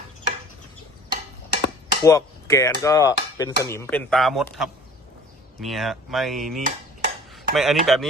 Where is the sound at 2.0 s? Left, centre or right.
Centre.